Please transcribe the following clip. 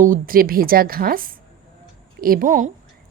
রৌদ্রে ভেজা ঘাস এবং।